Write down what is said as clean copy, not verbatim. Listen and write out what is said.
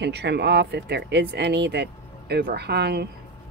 Can trim off if there is any that overhung.